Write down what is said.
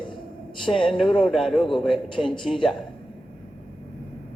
ရှင်အနုရုဒ္ဓါတို့ကိုပဲအထင်ကြီးကြ။